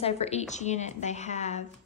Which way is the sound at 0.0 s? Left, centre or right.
Left.